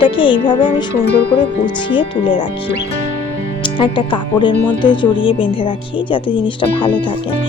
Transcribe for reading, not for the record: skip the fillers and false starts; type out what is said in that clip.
এটাকে এইভাবে আমি সুন্দর করে গুছিয়ে তুলে রাখি, একটা কাপড়ের মধ্যে জড়িয়ে বেঁধে রাখি যাতে জিনিসটা ভালো থাকে।